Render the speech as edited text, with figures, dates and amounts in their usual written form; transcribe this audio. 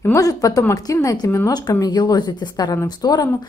И может потом активно этими ножками елозить из стороны в сторону.